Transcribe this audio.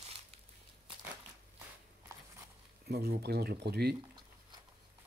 Donc je vous présente le produit.